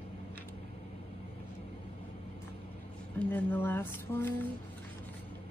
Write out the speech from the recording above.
And then the last one.